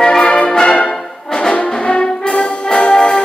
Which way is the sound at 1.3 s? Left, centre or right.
Left.